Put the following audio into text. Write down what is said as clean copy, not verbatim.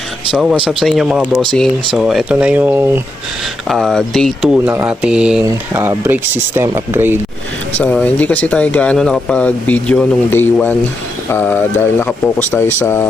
So, what's up sa inyo, mga bossing? So, ito na yung day 2 ng ating brake system upgrade. So, hindi kasi tayo gaano nakapag-video nung day 1 dahil nakapokus tayo sa